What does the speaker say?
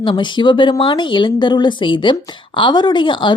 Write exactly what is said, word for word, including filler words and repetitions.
நம்ம சிவபெருமானை எழுந்தருள செய்து அவருடைய.